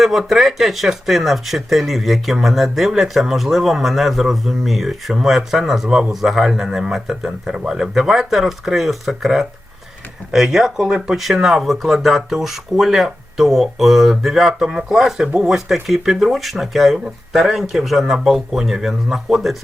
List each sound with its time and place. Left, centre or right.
0.0 s speech: centre